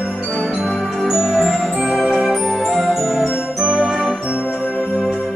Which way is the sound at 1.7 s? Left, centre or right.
Centre.